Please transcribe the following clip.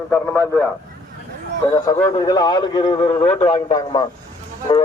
தரணுமா இல்லையா? எங்க சகோதரிகள் ஆளுக்கு 20 20 ஓட்டு வாங்கிட்டாங்கம்மா.